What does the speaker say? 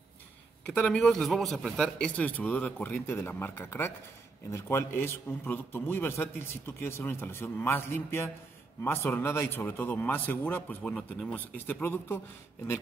¿Qué tal, amigos? Les vamos a presentar este distribuidor de corriente de la marca Krag, en el cual es un producto muy versátil. Si tú quieres hacer una instalación más limpia, más ordenada y sobre todo más segura, pues bueno, tenemos este producto en el